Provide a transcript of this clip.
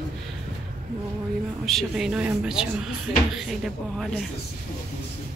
وای من عاشق اینایم بچه ها، خیلی باحاله.